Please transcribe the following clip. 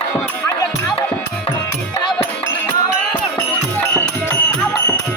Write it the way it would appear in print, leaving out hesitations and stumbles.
அந்த காவல்.